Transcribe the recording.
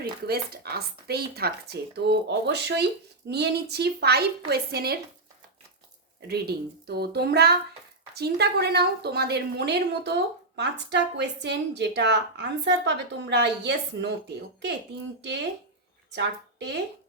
Request আসতেই থাকছে। তো অবশ্যই নিয়ে নিচ্ছি 5 কোয়েশ্চেনের রিডিং। তো তোমরা চিন্তা করে নাও তোমাদের মনের মতো 5টা কোয়েশ্চেন, যেটা আনসার পাবে তোমরা ইয়েস নোতে। ওকে, 3টে, 4টে।